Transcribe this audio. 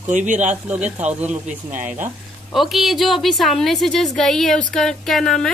कोई भी रास लोगे 1000 रुपीज में आएगा। ओके, ये जो अभी सामने से जस्ट गई है उसका क्या नाम है?